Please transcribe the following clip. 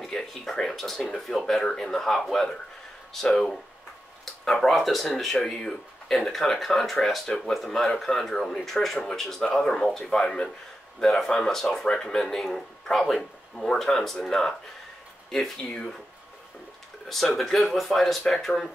To get heat cramps. I seem to feel better in the hot weather. So I brought this in to show you and to kind of contrast it with the mitochondrial nutrition, which is the other multivitamin that I find myself recommending probably more times than not. So the good with VitaSpectrum,